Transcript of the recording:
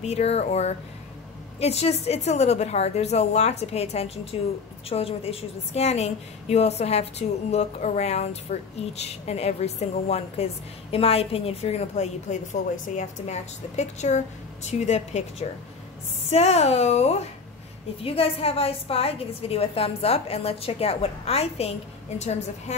Beater, or it's a little bit hard. There's a lot to pay attention to. Children with issues with scanning, you also have to look around for each and every single one, because in my opinion, if you're going to play, you play the full way. So you have to match the picture to the picture. So if you guys have iSpy, give this video a thumbs up, and let's check out what I think in terms of how.